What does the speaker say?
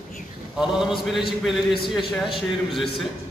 Alanımız Bilecik Belediyesi Yaşayan Şehir Müzesi.